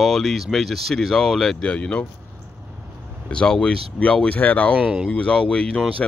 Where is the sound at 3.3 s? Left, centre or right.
Centre.